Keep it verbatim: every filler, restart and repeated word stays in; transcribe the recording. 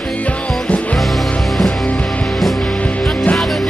Me on the run. I'm driving.